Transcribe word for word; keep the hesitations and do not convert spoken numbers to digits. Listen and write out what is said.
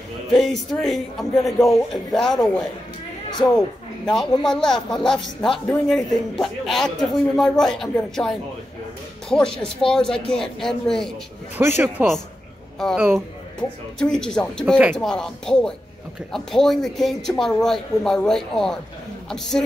Phase three, I'm gonna go that away. So not with my left, my left's not doing anything, but actively with my right, I'm gonna try and push as far as I can, end range. Push or pull? Uh, Oh. To each his own. Tomato, Okay. tomato. I'm pulling. Okay. I'm pulling the cane to my right with my right arm. I'm sitting.